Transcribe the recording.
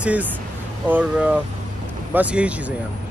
और बस यही चीज़ें हैं।